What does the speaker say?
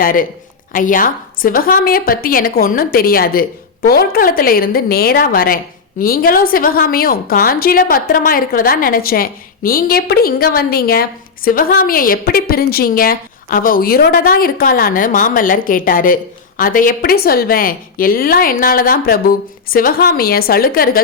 ஐயா, சிவகாமிய பத்தி எனக்கு ஒன்றும் தெரியாது. போர்க்களத்துல இருந்து நேரா வரேன். நீங்களும் சிவகாமியும் காஞ்சியில பத்திரமா இருக்கிறதா நினைச்சேன். நீங்க எப்படி இங்க வந்தீங்க? சிவகாமிய எப்படி பிரிஞ்சீங்க? அவ உயிரோட தான் இருக்காளான்னு மாமல்லர் கேட்டாரு. அதை எப்படி சொல்வேன்? எல்லாம் என்னாலதான் பிரபு. சிவகாமிய சளுக்கர்கள்